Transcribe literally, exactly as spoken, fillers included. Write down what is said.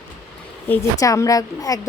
এই যে চামড়া একদম।